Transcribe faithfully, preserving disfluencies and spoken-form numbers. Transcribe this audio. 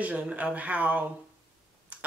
Of how.